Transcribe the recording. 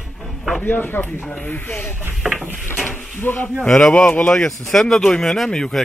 Kapıyı aç kapıyı. Merhaba, kolay gelsin. Sen de doymuyorsun değil mi yuka?